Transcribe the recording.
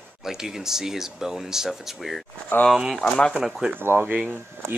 Like, you can see his bone and stuff, it's weird. I'm not gonna quit vlogging.